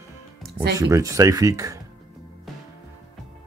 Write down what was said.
Musi być sejfik.